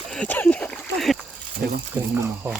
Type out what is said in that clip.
그러니까.